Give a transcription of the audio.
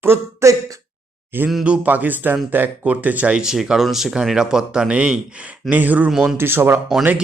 প্রত্যেক হিন্দু পাকিস্তান ত্যাগ করতে চাইছে, কারণ সেখানে নিরাপত্তা নেই। নেহরুর মন্ত্রিসভার অনেকেই।